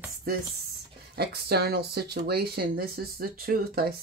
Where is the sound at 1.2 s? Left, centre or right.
Right.